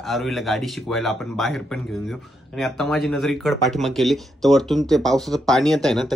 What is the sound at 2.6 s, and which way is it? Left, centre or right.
Speech, centre.